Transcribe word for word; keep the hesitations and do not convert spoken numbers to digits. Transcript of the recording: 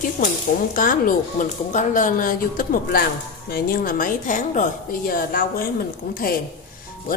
Trước mình cũng có luộc, mình cũng có lên YouTube một lần mà nhưng là mấy tháng rồi, bây giờ lâu quá mình cũng thèm. Bữa